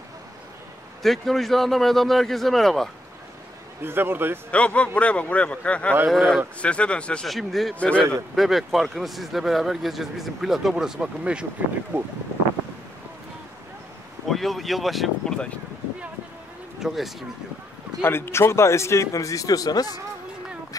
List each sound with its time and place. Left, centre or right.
1.0 s speech: centre
3.8 s a man's voice: right
4.5 s a man's voice: centre
6.0 s speech: centre
6.6 s a man's voice: centre
7.2 s speech: centre
11.9 s a man's voice: right
14.3 s speech: centre
16.8 s speech: centre
18.0 s speech: left